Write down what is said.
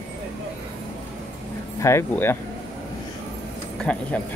排骨呀，看一下。